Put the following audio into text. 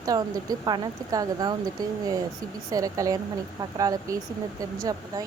வந்துட்டு பணத்துக்காக தான் வந்துட்டு சிபி சாரை கல்யாணம் பண்ணி பார்க்குறா. அதை பேசினது தெரிஞ்சு அப்போ தான்.